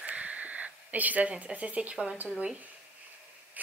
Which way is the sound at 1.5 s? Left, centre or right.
Right.